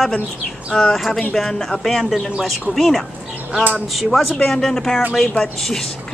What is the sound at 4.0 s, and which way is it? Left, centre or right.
Speech, centre.